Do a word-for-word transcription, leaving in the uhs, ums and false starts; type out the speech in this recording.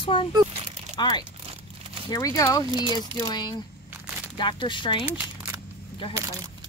One. All right, here we go. He is doing Doctor Strange. Go ahead, buddy.